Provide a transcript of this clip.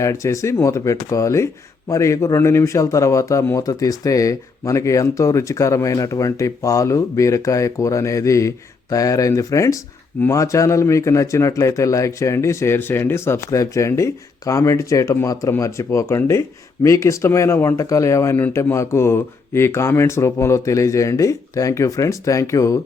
Add చేసి మూత పెట్టుకోవాలి. మరి 2 నిమిషాల తర్వాత మూత తీస్తే మనకి ఎంతో రుచికరమైనటువంటి పాలు బీరకాయ కూర అనేది తయారైంది ఫ్రెండ్స్. మా ఛానల్ మీకు నచ్చినట్లయితే లైక్ చేయండి, షేర్ చేయండి, సబ్స్క్రైబ్ చేయండి, కామెంట్ చేయటం మాత్రం మర్చిపోకండి. మీకు ఇష్టమైన వంటకాలు ఏమైనా ఉంటే మాకు ఈ కామెంట్స్ రూపంలో తెలియజేయండి. Thank you friends, thank you.